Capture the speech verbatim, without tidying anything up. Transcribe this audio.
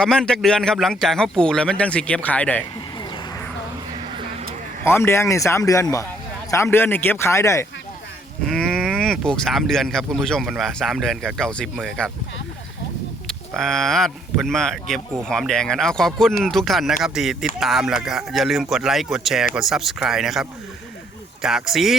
ประมาณจักเดือนครับหลังจากเขาปลูกแล้วมันจังสิเก็บขายได้ หอมแดงนี่สามเดือนบ่สามเดือนนี่เก็บขายได้ อืมปลูกสามเดือนครับคุณผู้ชมเพิ่นว่าสามเดือนกับเก้าสิบมือครับ ปาดเพิ่นมาเก็บกู้หอมแดงกันเอาขอบคุณทุกท่านนะครับ ที่ติดตามแล้วก็อย่าลืมกดไลค์กดแชร์กด Subscribe นะครับ จากสี